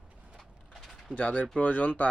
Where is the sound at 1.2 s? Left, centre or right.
Left.